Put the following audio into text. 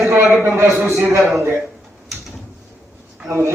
ಬೆಂಬಲ ಸೂಚಿಸಿದ್ದಾರೆ ನಮಗೆ. ನಮ್ಗೆ.